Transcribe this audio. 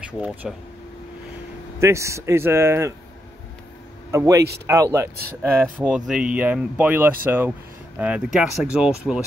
Water. This is a waste outlet for the boiler, so the gas exhaust will